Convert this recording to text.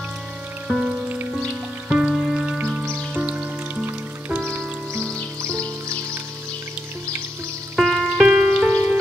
(no speech)